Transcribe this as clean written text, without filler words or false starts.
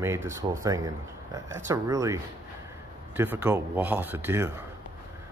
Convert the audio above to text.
Made this whole thing, and that's a really difficult wall to do.